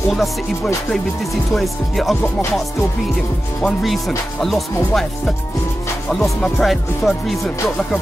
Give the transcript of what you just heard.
All our city boys play with dizzy toys. Yeah, I got my heart still beating. One reason, I lost my wife. I lost my pride. And third reason, felt like a